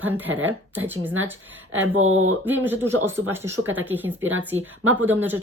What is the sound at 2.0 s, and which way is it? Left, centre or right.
Speech, right.